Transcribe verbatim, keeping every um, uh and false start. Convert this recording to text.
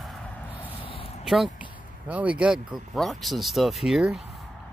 Trunk, well, we got rocks and stuff here.